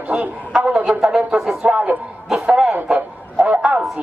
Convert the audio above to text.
Chi ha un orientamento sessuale differente, anzi.